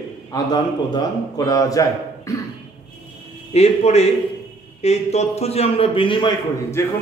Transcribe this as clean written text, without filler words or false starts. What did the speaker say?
আদান প্রদান করা যায়। এরপরে এই তথ্য যে আমরা বিনিময় করি, যে কোনো।